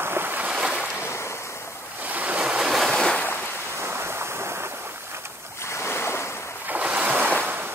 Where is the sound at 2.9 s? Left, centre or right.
Centre.